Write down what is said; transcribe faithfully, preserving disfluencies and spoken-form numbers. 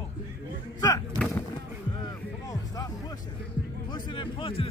Set. Come on, stop pushing. Pushing and punching.